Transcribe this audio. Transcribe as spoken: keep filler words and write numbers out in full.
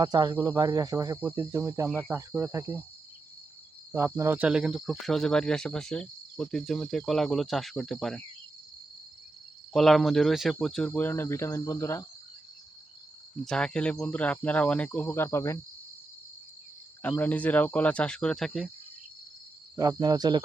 চাষগুলো বাড়ির আশেপাশে প্রতি জমিতে আমরা চাষ করে থাকি। তো আপনারাও চাইলে কিন্তু খুব সহজে বাড়ির আশেপাশে প্রতি জমিতে কলাগুলো চাষ করতে পারেন। কলার মধ্যে রয়েছে প্রচুর পরিমাণে ভিটামিন বন্ধুরা, যা খেলে বন্ধুরা আপনারা অনেক উপকার পাবেন। আমরা নিজেরাও কলা চাষ করে থাকি, তো আপনারা চাইলে।